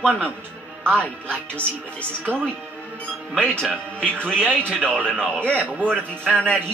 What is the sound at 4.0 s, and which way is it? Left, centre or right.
Speech, left.